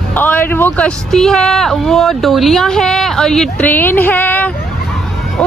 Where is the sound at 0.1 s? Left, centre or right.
Centre.